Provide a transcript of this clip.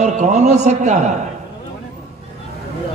और कौन हो सकता है?